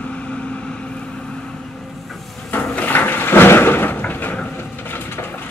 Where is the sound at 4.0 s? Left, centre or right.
Left.